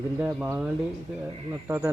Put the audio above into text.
ഇതിന്റെ മാങ്ങാണ്ടി നട്ടാൽ.